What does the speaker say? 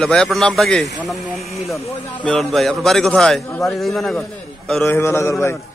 ভাই আপনার নামটা কি? আমার নাম মিলন। মিলন ভাই, আপনার বাড়ি কোথায়? আমার বাড়ি রহিমানগর। রহিমানগর ভাই।